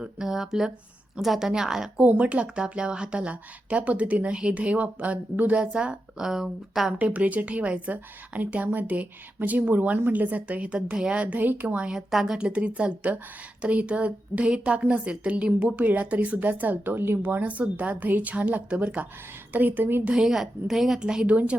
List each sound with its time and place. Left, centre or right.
0.0 s a woman's voice: centre
2.0 s speech: right; by 6.9 s centre
7.0 s a woman's voice: right
10.8 s a woman's voice: centre
11.2 s a woman's voice: right
11.8 s a woman's voice: centre
12.4 s speech: right
15.5 s a woman's voice: right
17.2 s speech: right
19.5 s a woman's voice: right
20.1 s a woman's voice: centre
21.2 s speech: right